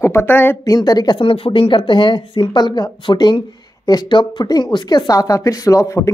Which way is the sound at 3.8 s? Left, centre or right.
Left.